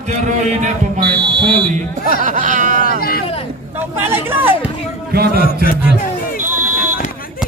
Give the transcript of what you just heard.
Jero ini pemain voli. Gatot Chandra.